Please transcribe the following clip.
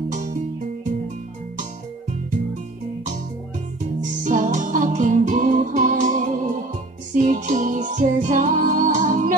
Sa aking buhay, si Jesus ang